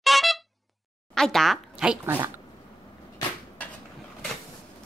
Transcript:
開いた？はい、まだ。